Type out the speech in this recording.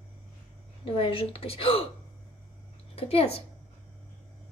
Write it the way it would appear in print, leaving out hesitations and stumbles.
Давай, жидкость. Капец.